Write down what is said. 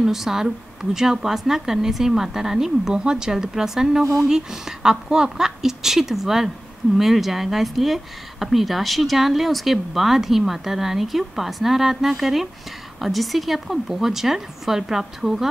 अनुसार पूजा उपासना करने से माता रानी बहुत जल्द प्रसन्न होंगी, आपको आपका इच्छित वर मिल जाएगा। इसलिए अपनी राशि जान लें, उसके बाद ही माता रानी की उपासना आराधना करें और जिससे कि आपको बहुत जल्द फल प्राप्त होगा।